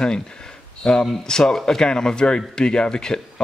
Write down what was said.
So again, I'm a very big advocate.